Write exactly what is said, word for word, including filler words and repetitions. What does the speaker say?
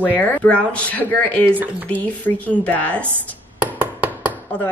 Where brown sugar is the freaking best. Although